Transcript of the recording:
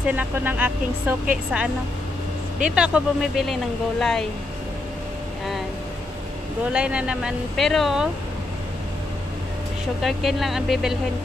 Ako ng aking suki sa ano. Dito ako bumibili ng gulay. Yan. Gulay na naman. Pero sugarcane lang ang bibilhin.